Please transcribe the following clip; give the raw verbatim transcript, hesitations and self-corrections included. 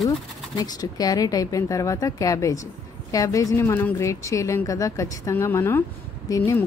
Next carrot అయిపోయిన తర్వాత cabbage. క్యాబేజ్ని మనం గ్రేట్ చేయలేం కదా, ఖచ్చితంగా మనం దీన్ని.